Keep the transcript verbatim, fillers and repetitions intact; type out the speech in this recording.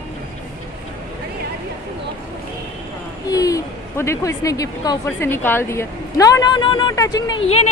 वो देखो इसने गिफ्ट का ऊपर से निकाल दिया। No no no no touching नहीं, ये नहीं।